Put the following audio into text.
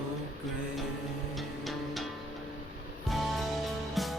Grace.